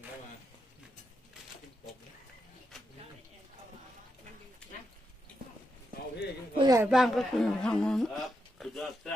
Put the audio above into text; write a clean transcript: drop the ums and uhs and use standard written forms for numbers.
ผู้ใหญ่บ้านก็กินทางนู้น ครับสุดยอด.